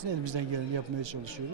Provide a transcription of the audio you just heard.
Elimizden geleni yapmaya çalışıyoruz.